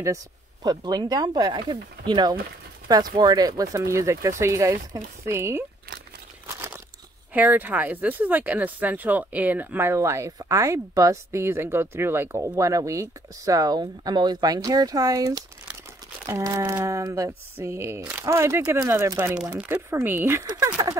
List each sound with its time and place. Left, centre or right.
0.7 s speech: right
2.9 s speech: right
7.3 s speech: right
9.9 s speech: right
19.5 s speech: centre
19.9 s speech: right
20.4 s speech: right